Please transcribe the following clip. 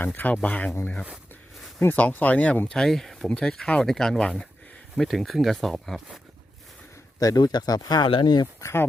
านข้าวบางนะครับ ซึ่งสองซอยเนี่ยผมใช้ข้าวในการหว่าน ไม่ถึงครึ่งกระสอบครับ แต่ดูจากสภาพแล้วนี่ข้าว